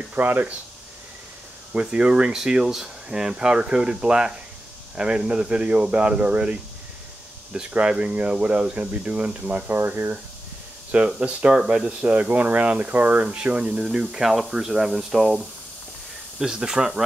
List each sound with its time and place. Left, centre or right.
0.1 s speech: right
1.7 s speech: right
7.7 s speech: right
11.1 s speech: right; by 15.3 s centre
16.3 s speech: centre